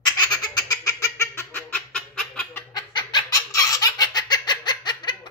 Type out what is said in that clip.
D'abord, la question du jour, une délégation pour recevoir.